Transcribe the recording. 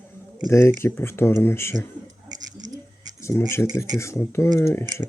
Деякі повторно ще змочити кислотою і ще.